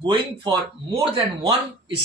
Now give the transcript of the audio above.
Going for more than one.